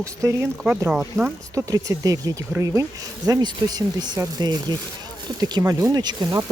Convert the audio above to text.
Сторін, квадратна, 139 гривень замість 179. Тут такі малюночки, напис.